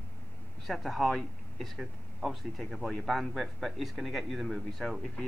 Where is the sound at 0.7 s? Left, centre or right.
Centre.